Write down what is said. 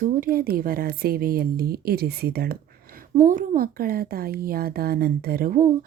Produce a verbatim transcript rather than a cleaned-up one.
ಸೂರ್ಯದೇವರ ಸೇವೆಯಲ್ಲಿ ಇರಿಸಿದಳು. ಮೂರು ಮಕ್ಕಳ ತಾಯಿಯಾದ ನಂತರವೂ.